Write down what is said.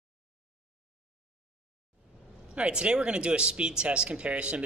All right, today we're going to do a speed test comparison